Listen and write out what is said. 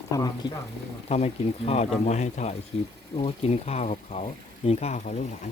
ถ้าไม่กินข้าวจะไม่ให้ถ่ายคลิป โอ้ กินข้าวกับเขา กินข้าวกับลูกหลาน